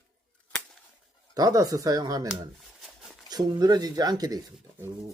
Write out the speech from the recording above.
닫아서 사용하면은 축 늘어지지 않게 되어 있습니다.